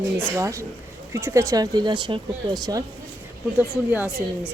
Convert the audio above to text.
Var. Küçük açar, deli açar, koklu açar. Burada full Yaseminimiz.